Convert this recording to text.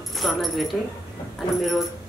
सरलाई भेटेँ अनि मेरो।